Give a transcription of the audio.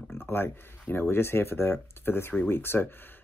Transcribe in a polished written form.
Like, you know, we're just here for the 3 weeks. So.